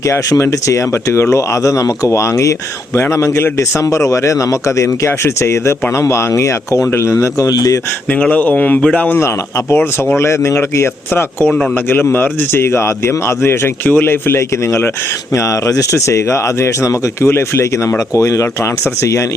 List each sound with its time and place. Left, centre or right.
0.1 s speech: left
3.9 s speech: left
4.8 s speech: left
7.4 s speech: left
8.2 s speech: left
9.1 s a man's voice: left
15.6 s speech: left
18.1 s speech: left